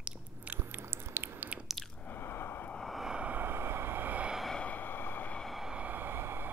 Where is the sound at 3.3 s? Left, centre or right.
Right.